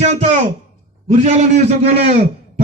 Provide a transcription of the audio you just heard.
గురజాల నియోజకవర్గంలో.